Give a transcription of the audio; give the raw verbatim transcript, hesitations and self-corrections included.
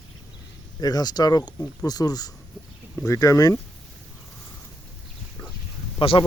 এই ঘাসটারও প্রচুর ভিটামিন। পাশাপাশি।